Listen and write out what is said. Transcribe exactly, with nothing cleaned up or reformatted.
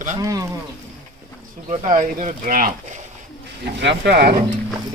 না? শুক্রটা এটা ড্রাম, এই ড্রামটা।